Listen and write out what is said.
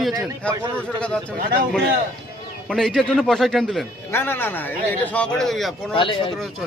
দিয়েছেন? হ্যাঁ, 1500 টাকা যাচ্ছে। মানে এইটার জন্য পয়সা কেন দিলেন? না না না না, এটা সহকারে 1500 1700।